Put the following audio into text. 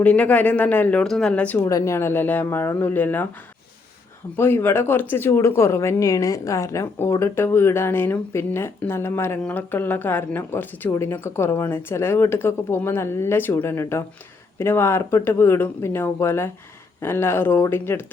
ചൂടിന്റെ കാര്യം തന്നെ എല്ലായിടത്തും നല്ല ചൂട് തന്നെയാണല്ലോ അല്ലേ, മഴയൊന്നുമില്ലല്ലോ. അപ്പോൾ ഇവിടെ കുറച്ച് ചൂട് കുറവ് തന്നെയാണ്. കാരണം ഓടിട്ട വീടാണേനും പിന്നെ നല്ല മരങ്ങളൊക്കെ ഉള്ള കാരണം കുറച്ച് ചൂടിനൊക്കെ കുറവാണ്. ചില വീട്ടിലേക്കൊക്കെ പോകുമ്പോൾ നല്ല ചൂടാണ് കേട്ടോ. പിന്നെ വാർപ്പിട്ട വീടും പിന്നെ അതുപോലെ നല്ല റോഡിന്റെ അടുത്ത്.